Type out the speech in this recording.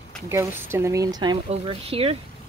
Ghost in the meantime over here.